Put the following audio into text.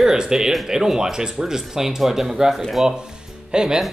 They don't watch us. We're just playing to our demographic. Yeah. Well, hey man,